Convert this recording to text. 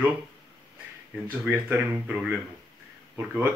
Yo, entonces voy a estar en un problema, porque va a